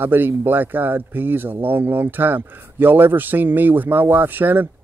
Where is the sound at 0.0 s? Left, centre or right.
Right.